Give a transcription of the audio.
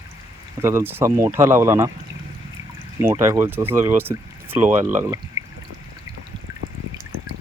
आता जसा मोठा लावला ना, मोठा होल, तसं व्यवस्थित फ्लो व्हायला लागला.